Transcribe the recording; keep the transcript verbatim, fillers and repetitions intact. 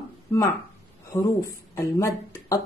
مع حروف المد.